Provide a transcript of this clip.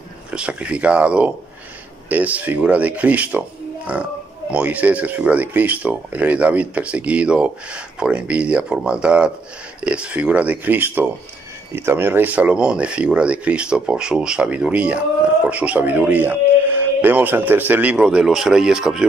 El sacrificado es figura de Cristo, ¿eh? Moisés es figura de Cristo. El rey David, perseguido por envidia, por maldad, es figura de Cristo. Y también el rey Salomón es figura de Cristo por su sabiduría, por su sabiduría. Vemos en el tercer libro de los Reyes, capítulo